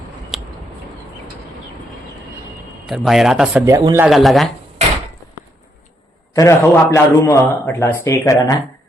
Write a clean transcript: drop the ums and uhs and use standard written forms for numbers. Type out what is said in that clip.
तर बाहेर आता सध्या ऊन लागायला लागा. तर हो आपला रूम अटला स्टे करा ना.